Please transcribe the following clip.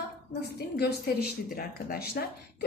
Nasıl diyeyim, gösterişlidir arkadaşlar.